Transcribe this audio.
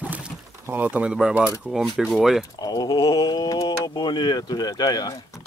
Olha lá o tamanho do barbado que o homem pegou, olha. Oh, bonito, gente. Aí, ó.